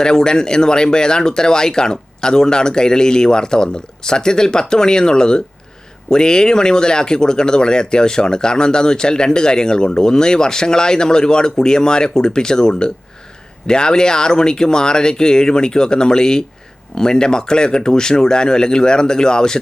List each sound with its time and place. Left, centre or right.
0.0 s speech: centre